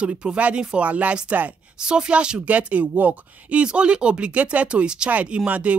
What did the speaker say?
To be providing for her lifestyle. Sophia should get a work. He is only obligated to his child, Imade.